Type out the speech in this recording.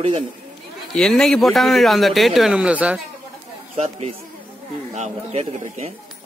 குடி தண்ணி. என்னைக்கு போட்டாங்க அந்த டேட் வேணும்ல sir. Sir please, நான் உங்கள்கிட்ட கேட்டுக்கிட்டு இருக்கேன்.